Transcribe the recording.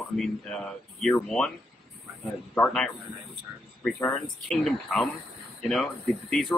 I mean, Year One, Dark Knight Returns, Kingdom Come. You know, these are